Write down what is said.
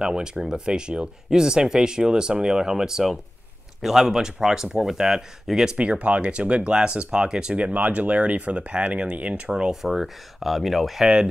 Not windscreen, but face shield. Use the same face shield as some of the other helmets, so you'll have a bunch of product support with that. You get speaker pockets, you'll get glasses pockets, you'll get modularity for the padding on the internal for, you know, head.